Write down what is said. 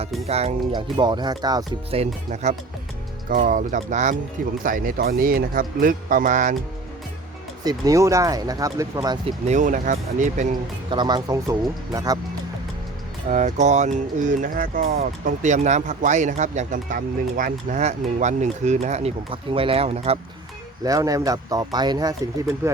ศูนย์กลางอย่างที่บอกนะฮะ90 เซนนะครับ ก็ระดับน้ำที่ผมใส่ในตอนนี้นะครับ ลึกประมาณ 10 นิ้วได้นะครับ ลึกประมาณ 10 นิ้วนะครับ อันนี้เป็นกระมังทรงสูงนะครับ ก่อนอื่นนะฮะก็ต้องเตรียมน้ำพักไว้นะครับ อย่างต่ำๆ1วันนะฮะ1วัน1คืนนะฮะนี่ผมพักทิ้งไว้แล้วนะครับ แล้วในลำดับต่อไปนะฮะสิ่งที่เพื่อนๆ